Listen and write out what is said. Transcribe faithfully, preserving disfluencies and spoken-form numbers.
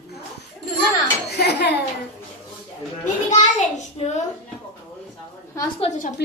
దున్ననా? ఇది కాలే విష్ణు. రాసుకోవచ్చు. చెప్పులు.